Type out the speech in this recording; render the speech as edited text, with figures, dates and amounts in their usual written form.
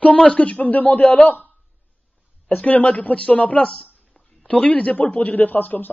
Comment est-ce que tu peux me demander alors? Est-ce que j'aimerais que le prophète soit à ma place? Tu aurais eu les épaules pour dire des phrases comme ça?